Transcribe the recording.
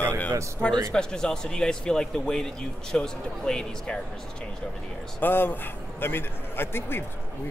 Him. Part of this question is also, do you guys feel like the way that you've chosen to play these characters has changed over the years? I mean, I think we've